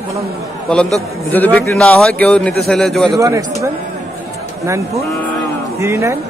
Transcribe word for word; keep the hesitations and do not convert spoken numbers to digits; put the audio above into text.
বলেন তো, যদি বিক্রি না হয় কেউ নিতে চাইলে যোগাযোগ করবেন। Eight seven nine four three nine.